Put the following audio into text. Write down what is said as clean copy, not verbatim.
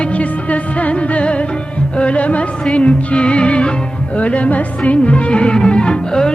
İstesen de ölemezsin ki, ölemezsin ki.